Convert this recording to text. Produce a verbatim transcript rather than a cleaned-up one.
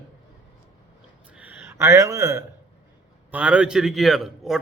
അയാൾ പാര വെച്ചിരിക്കുകയാണ്.